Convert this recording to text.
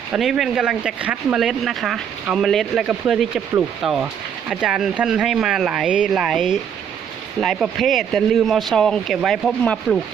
ตอนนี้เป็นกำลังจะคัดเมล็ดนะคะ เอาเมล็ดแล้วก็เพื่อที่จะปลูกต่อ อาจารย์ท่านให้มาหลายหลาย หลายประเภท แต่ลืมเอาซองเก็บไว้เพราะมาปลูก